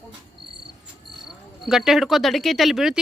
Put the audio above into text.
ಗಟ್ಟೆ ಹಿಡ್ಕೊ, ದಡಿಕೈತೆ ಅಲ್ಲಿ ಬೀಳ್ತಿ.